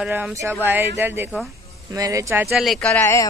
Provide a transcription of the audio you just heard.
और हम सब आए इधर, देखो मेरे चाचा लेकर आए।